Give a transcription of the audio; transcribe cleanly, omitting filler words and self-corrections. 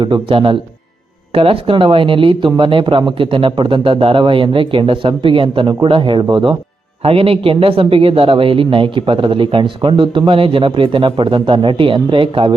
YouTube channel. Colors Kannada ವಾಹಿನಿಯಲ್ಲಿ ತುಂಬಾನೇ ಪ್ರಾಮುಖ್ಯತೆಯನ್ನು ಪಡೆದಂಥ ಧಾರಾವಾಹಿ ಅಂದರೆ ಕೆಂಡ ಸಂಪಿಗೆ ಅಂತಲೂ ಕೂಡ ಹೇಳ್ಬೋದು. ಹಾಗೆಯೇ ಕೆಂಡ ಸಂಪಿಗೆ ಧಾರಾವಾಹಿಯಲ್ಲಿ ನಾಯಕಿ ಪಾತ್ರದಲ್ಲಿ ಕಾಣಿಸಿಕೊಂಡು ತುಂಬಾನೇ ಜನಪ್ರಿಯತೆಯನ್ನು ಪಡೆದಂಥ ನಟಿ ಅಂದರೆ ಕಾವ್ಯ.